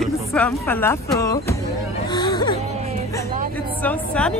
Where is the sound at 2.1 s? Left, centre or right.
Centre.